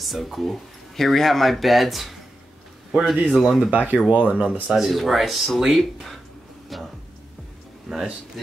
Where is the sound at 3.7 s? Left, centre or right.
Right.